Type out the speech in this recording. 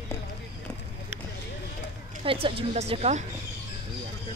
Pait sa jingbest jaka.